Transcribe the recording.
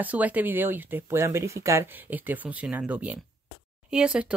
Suba este video y ustedes puedan verificar esté funcionando bien. Y eso es todo.